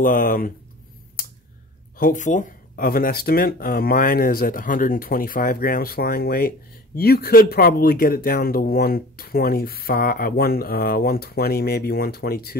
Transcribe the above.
Hopeful of an estimate. Mine is at 125 grams flying weight. You could probably get it down to 125, 120, maybe 122.